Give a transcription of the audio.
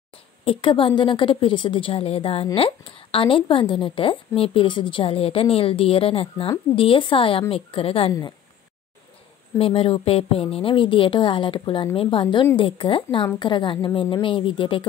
එක බඳුනකට පිරිසිදු ජලය දාන්න. අනෙත් බඳුනට මේ පිරිසිදු ජලයට නිල් දියර නැත්නම් දිය සායම් එක් කරගන්න. මෙම රූපයේ පෙනෙන විදියට ඔයාලට පුළුවන් මේ බඳුන් දෙක නම් කරගන්න මෙන්න මේ විදියට. එක.